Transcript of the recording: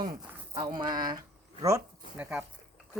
เอามารดนะครับ